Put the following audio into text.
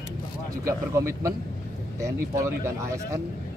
Juga berkomitmen TNI, Polri, dan ASN.